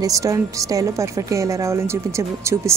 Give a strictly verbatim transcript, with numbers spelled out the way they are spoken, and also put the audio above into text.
Restaurant స్టైల్లో పర్ఫెక్ట్గా ఎలా రావాలని చూపించ చూపిస్తాను.